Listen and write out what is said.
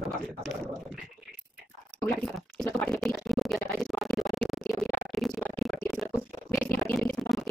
इस व्रत को कार्तिक की अष्टमी को किया जाता है। जिस वार की दिवाली होती है वही रात्रि भी उसी वार की पड़ती है। इस व्रत को वे स्त्रियां करती हैं जिनके संतान होती।